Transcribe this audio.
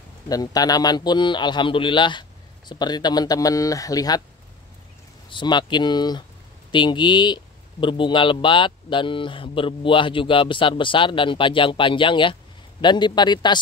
Dan tanaman pun alhamdulillah seperti teman-teman lihat semakin tinggi, berbunga lebat dan berbuah juga besar-besar dan panjang-panjang ya. Dan di varietas